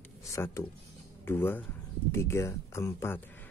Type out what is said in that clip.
1, 2, 3, 4.